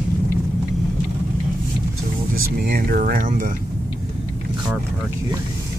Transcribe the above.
So we'll just meander around the car park here.